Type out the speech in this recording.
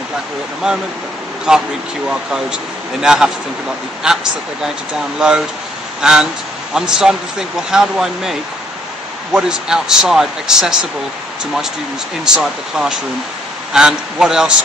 BlackBerry at the moment, but can't read QR codes. They now have to think about the apps that they're going to download. And I'm starting to think, well, how do I make what is outside accessible to my students inside the classroom, and what else